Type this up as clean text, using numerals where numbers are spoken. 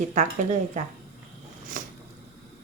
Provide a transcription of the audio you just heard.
สิตักไปเลยจ้ะ